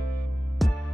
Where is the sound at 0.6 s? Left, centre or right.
Centre.